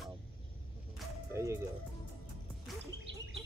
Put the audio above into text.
There you go.